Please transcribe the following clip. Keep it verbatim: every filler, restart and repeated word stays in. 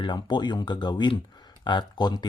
Lang po yung gagawin at konti.